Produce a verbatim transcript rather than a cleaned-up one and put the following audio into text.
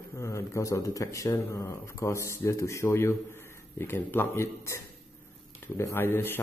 Uh, because of the traction, uh, of course, just to show you, you can plug it to the either.